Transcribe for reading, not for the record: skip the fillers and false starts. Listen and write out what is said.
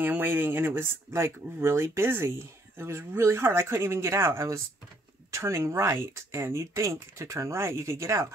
And waiting, and it was like really busy. It was really hard. I couldn't even get out. I was turning right, and you'd think to turn right you could get out.